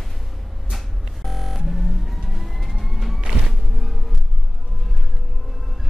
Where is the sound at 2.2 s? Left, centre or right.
Centre.